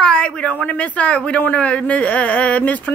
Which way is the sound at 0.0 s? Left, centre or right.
Centre.